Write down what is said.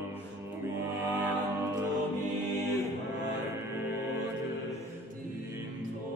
Quando mi.